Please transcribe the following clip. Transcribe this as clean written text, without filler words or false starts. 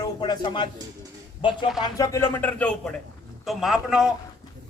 રહેવું પડે સમાજ, 200-500 કિલોમીટર જવું પડે. તો માપનો.